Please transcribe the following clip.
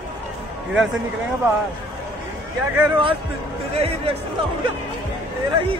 इधर से निकलेंगे बाहर। क्या कह रहे हो आज तुझे ही रिएक्शन आऊंगा तेरा ही।